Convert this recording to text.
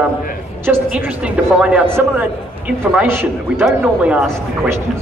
Just interesting to find out some of that information that we don't normally ask the questions.